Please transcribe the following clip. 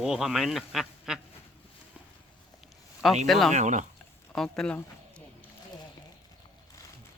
ประมาณนะฮะ ออกแต่หรอ เงาเนาะ ออกแต่หรอ